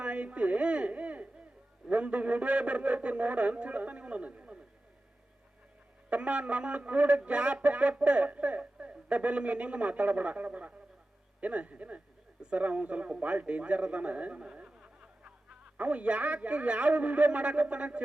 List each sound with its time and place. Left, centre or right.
0.0 s speech: right
6.1 s speech: right